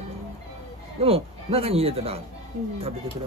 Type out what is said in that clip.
でも中に入れたら食べてくれ。